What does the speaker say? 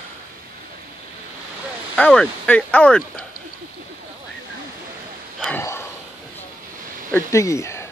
Howard! Hey, Howard! Hey, Diggy.